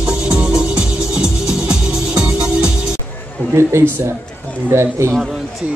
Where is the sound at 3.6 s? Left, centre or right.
Right.